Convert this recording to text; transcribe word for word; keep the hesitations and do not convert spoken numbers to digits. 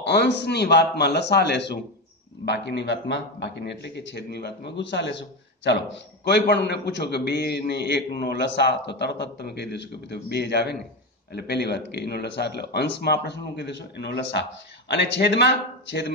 અંશની વાતમાં લસા લેશું, બાકીની વાતમાં, બાકીની એટલે કે છેદની વાતમાં ગુસા લેશું. ચાલો, કોઈ પણ ને પૂછો કે બે ને એક નો લસા, તો તરત જ તમે કહી દેશો કે બે જ આવે ને. એટલે પહેલી વાત કે એનો લસા એટલે અંશમાં આપણે શું મૂકી દેશું? એનો લસા. અને છેદમાં છેદમાં.